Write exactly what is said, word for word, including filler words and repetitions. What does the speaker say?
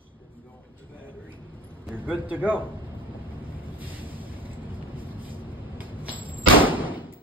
Didn't go in the battery. You're good to go.